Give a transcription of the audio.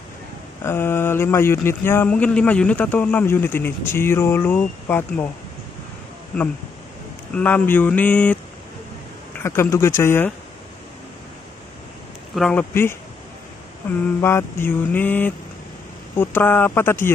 5 unitnya, mungkin 5 unit atau 6 unit ini. Jirolo Patmo 6 unit Agam Tunggajaya, kurang lebih 4 unit Putra apa tadi.